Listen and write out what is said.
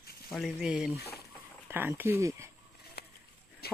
บริเวณ ฐานที่